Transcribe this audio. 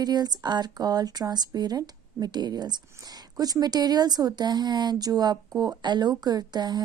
Materials are called transparent materials. कुछ materials होते हैं जो आपको अलो करते हैं।